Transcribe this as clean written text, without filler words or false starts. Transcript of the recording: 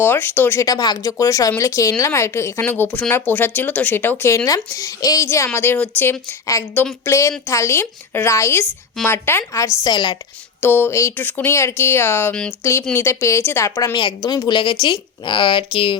তো সেটা ভাগযোগ করে সবাই মিলে খেয়ে নিলাম। আর একটু এখানে গোপুসোনার প্রসাদ ছিল, তো সেটাও খেয়ে নিলাম। এই যে আমাদের হচ্ছে একদম প্লেন থালি, রাইস, মাটন আর স্যালাড। তো এইটুকুনি আর কি ক্লিপ নিতে পেরেছি, তারপর আমি একদমই ভুলে গেছি আর কি।